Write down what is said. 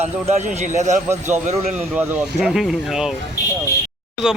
તો ઉડાડશું, છેલ્લે દર પર જોબેરું લઈને લૂંટવા જવું. હવ.